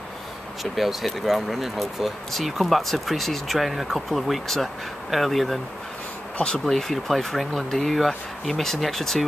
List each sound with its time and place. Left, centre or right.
0.7 s speech: centre
6.3 s speech: left
6.6 s speech: centre